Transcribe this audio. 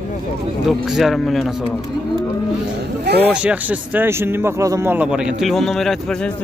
9,5 million so'raldi. Xo'sh, yaxshisida shunday boqiladigan mollar bor ekan. Telefon nomeri aytib bersangiz.